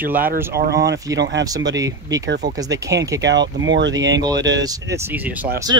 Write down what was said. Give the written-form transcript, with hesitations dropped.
Your ladders are on. If you don't have somebody, be careful because they can kick out. The more the angle it is, it's easy to slide. So